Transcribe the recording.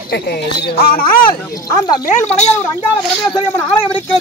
ஆனால் அந்த மேல்மலையனூர் அங்காள பரமேஸ்வரி அம்மன் ஆலயம் இருக்கிறது.